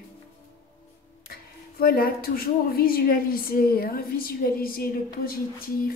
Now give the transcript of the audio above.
Voilà, toujours visualiser, hein, visualiser le positif.